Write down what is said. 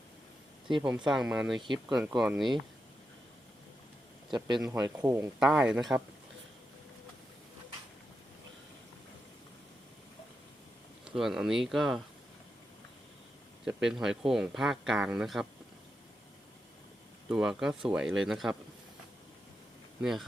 ที่ผมสร้างมาในคลิปก่อนๆนี้ จะเป็นหอยโข่งใต้นะครับ ส่วนอันนี้ก็ จะเป็นหอยโข่งภาคกลางนะครับ ตัวก็สวยเลยนะครับ เนี่ย